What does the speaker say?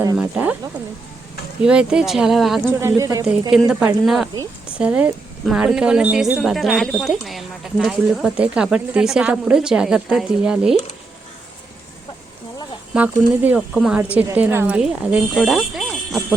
అనమాట. ఇవైతే చాలా బాగా కుళ్ళిపోతాయి. కింద పడినా సరే మామిడికాయలు అనేవి భద్రాడిపోతే కింద కుళ్ళిపోతాయి. కాబట్టి తీసేటప్పుడు జాగ్రత్త తీయాలి. మాకున్నది ఒక్క మామిడి చెట్టేనండి. అదేం కూడా.